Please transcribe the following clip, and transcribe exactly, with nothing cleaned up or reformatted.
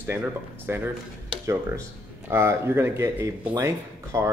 Standard, standard jokers. Uh, you're gonna get a blank card.